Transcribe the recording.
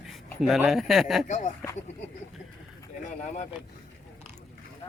นั่นแหละ ก็ว่า นะมาเป็น